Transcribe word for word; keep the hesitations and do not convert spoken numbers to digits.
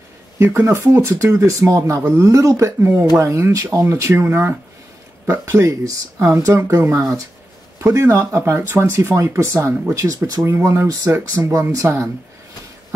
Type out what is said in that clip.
You can afford to do this mod and have a little bit more range on the tuner, but please, um, don't go mad. Put it up about twenty-five percent, which is between one oh six and one ten.